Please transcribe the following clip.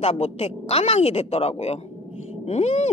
못해 까망이 됐더라고요.